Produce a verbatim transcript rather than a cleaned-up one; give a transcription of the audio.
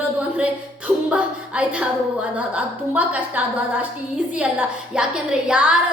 ಅಂದರೆ ತುಂಬ ಆಯ್ತಾ, ಅದು ಅದು ಅದು ತುಂಬ ಕಷ್ಟ, ಅದು ಅದು ಅಷ್ಟು ಈಸಿ ಅಲ್ಲ. ಯಾಕೆಂದರೆ ಯಾರ.